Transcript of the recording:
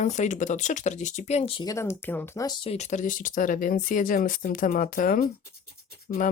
Liczby to 3, 45, 1, 15 i 44, więc jedziemy z tym tematem.